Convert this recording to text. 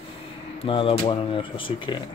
Nada bueno en eso, así que.